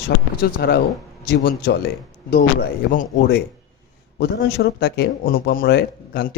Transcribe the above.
সব কিছু ছাড়াও জীবন চলে, দৌড়ায় এবং ওড়ে। উদাহরণস্বরূপ তাকে অনুপম রয়ের গানটি।